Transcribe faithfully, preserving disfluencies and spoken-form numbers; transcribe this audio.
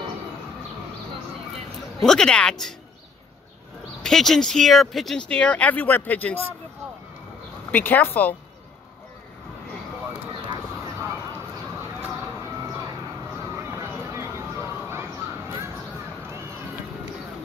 Look at that. Pigeons here, pigeons there, everywhere pigeons. Be careful.